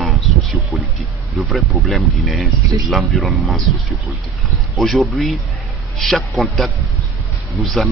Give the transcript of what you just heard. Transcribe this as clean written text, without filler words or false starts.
Sociopolitique. Le vrai problème guinéen, c'est l'environnement sociopolitique. Aujourd'hui, chaque contact nous amène.